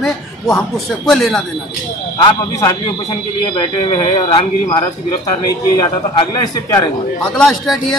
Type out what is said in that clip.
में वो हमको उससे कोई लेना देना नहीं। आप अभी सातवीं उपोषण के लिए बैठे हुए हैं और रामगिरी महाराज को गिरफ्तार नहीं किया जाता तो अगला स्टेप क्या रहेगा? अगला स्टेप ये।